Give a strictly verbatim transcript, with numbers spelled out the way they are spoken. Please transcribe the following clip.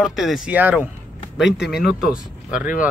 Norte de Seattle, veinte minutos arriba.